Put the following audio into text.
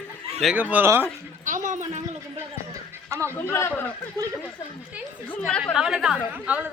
எங்கே போகிறோம்? ஆமா, நாங்களும் கும்பலா தான் போறோம். ஆமா, கும்பலா போறோம். அவ்வளவுதான், அவ்வளவுதான்.